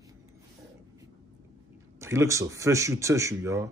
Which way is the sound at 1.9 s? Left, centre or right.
Centre.